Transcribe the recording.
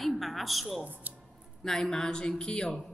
Embaixo, ó, na imagem aqui, ó.